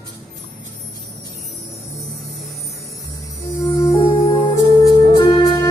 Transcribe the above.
(no speech)